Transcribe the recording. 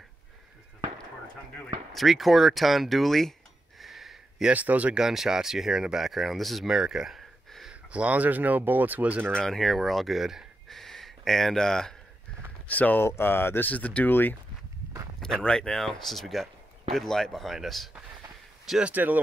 Just a three-quarter ton dually. Three-quarter ton dually. Yes, those are gunshots you hear in the background. This is America. As long as there's no bullets whizzing around here, we're all good. And so this is the dually. And right now, since we got good light behind us, just did a little